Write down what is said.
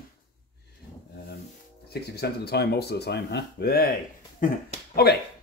60% of the time, most of the time, huh? Hey! Okay.